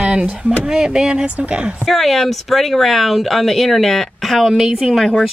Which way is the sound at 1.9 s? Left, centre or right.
Centre.